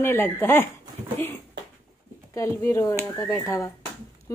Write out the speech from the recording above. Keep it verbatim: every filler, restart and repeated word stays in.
लगता है। कल भी रो रहा था बैठा हुआ।